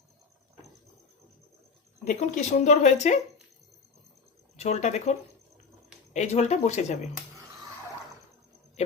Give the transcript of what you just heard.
দেখুন কি সুন্দর হয়েছে ঝোলটা, দেখুন এই ঝোলটা বসে যাবে।